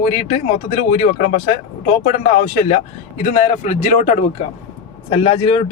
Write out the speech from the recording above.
ഊരിയിട്ട് മൊത്തത്തിൽ ഊരി വെക്കണം. പക്ഷേ ടോപ്പ് ഇടേണ്ട ആവശ്യമില്ല. ഇത് നേരെ ഫ്രിഡ്ജിലോട്ടാണ് വെക്കുക. സല്ലാജിലോട്ട്.